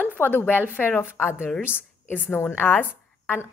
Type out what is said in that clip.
For the welfare of others is known as an